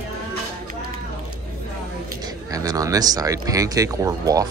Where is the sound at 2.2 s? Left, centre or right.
Centre.